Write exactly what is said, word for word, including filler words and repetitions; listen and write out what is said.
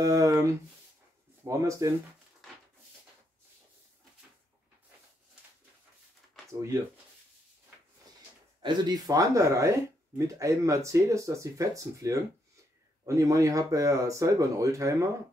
Ähm, wo haben wir es denn? So, hier. Also die Fahnderei mit einem Mercedes, dass die Fetzen fliegen. Und ich meine, ich habe ja selber einen Oldtimer.